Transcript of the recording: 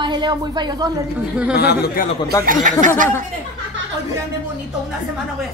Leo muy feos son, le digo. Van a bloquear los contactos. Mire, óigame bonito, una semana voy a